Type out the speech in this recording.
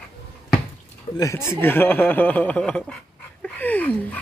Let's go.